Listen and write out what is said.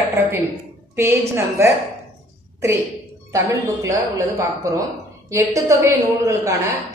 கற்றபின் page number 3 Tamil புக்கில் உள்ளது பார்க்க போகிறோம். 8 தொகை நூல்களுக்கான.